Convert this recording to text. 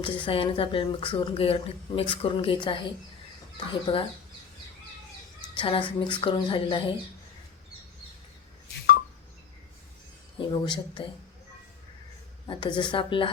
त्याच्या साहाय्यानेच आपल्याला मिक्स करून घ्यायचं आहे. तर हे बघा, छान असं मिक्स करून झालेलं आहे, हे बघू शकताय. आता जसं आपल्याला.